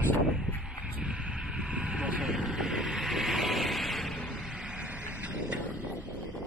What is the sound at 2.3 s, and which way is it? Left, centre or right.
Vehicle, centre.